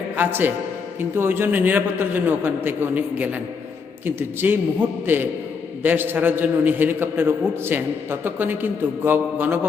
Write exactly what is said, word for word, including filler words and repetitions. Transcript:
আছে, কিন্তু ওই জন্য নিরাপত্তার জন্য ওখান থেকে উনি গেলেন। কিন্তু যেই মুহূর্তে দেশ ছাড়ার জন্য উনি হেলিকপ্টারে উঠছেন, ততক্ষণে কিন্তু গণভবন।